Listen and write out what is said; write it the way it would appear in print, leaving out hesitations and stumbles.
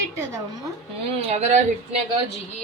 ಇಟ್ಟದವಮ್ಮ. ಅದರ ಹಿಟ್ನ್ಯಾಗ ಜಿಗಿ.